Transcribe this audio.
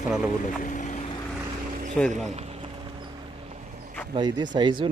ఊర్లోకి. సో ఇది ఇలా ఇది సైజు.